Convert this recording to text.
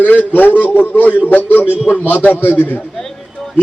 ಗೌರವ ಕೊಟ್ಟು ಇಲ್ಲಿ ಬಂದು ನಿಂತ್ಕೊಂಡು ಮಾತಾಡ್ತಾ ಇದ್ದೀನಿ.